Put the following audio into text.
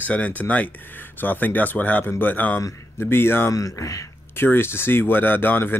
Set in tonight. So I think that's what happened. But to be curious to see what Donovan.